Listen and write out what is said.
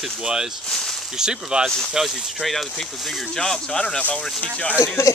Was your supervisor tells you to train other people to do your job, so I don't know if I want to teach you how to do this.